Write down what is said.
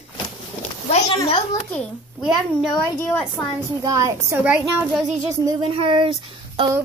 Wait, no looking. We have no idea what slimes we got. So right now, Josie's just moving hers over.